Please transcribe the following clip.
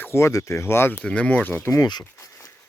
Підходити, гладити не можна, тому що.